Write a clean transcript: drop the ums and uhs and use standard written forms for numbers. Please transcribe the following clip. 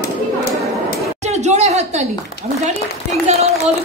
জোরে হাততালি। আমি জানি things are all.